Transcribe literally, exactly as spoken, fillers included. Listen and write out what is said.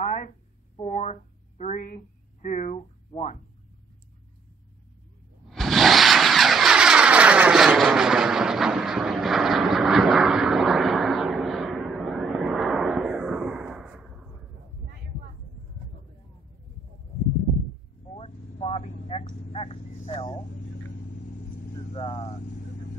Five, four, three, two, one. Bullet Bobby X X L. This is uh.